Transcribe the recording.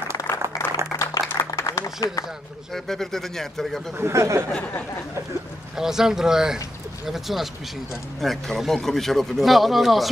Lo conoscete Sandro? Sì. Beh, perdete niente, raga. Allora, Sandro è una persona squisita. Eccolo, mo comincia a rompere. No, no, no.